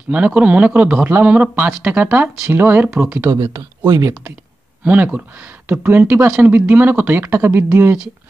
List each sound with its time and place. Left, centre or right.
0.1 s speech: centre
3.4 s speech: right
4.8 s speech: right